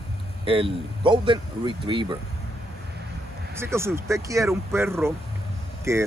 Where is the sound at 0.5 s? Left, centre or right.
Centre.